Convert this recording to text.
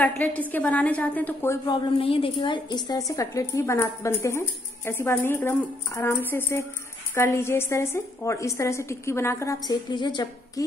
Cutlet इसके बनाने चाहते हैं तो कोई प्रॉब्लम नहीं है। देखिएगा इस तरह से कटलेट भी बनते हैं, ऐसी बात नहीं, एकदम आराम से इसे कर लीजिए इस तरह से। और इस तरह से टिक्की बनाकर आप सेक लीजिए, जबकि।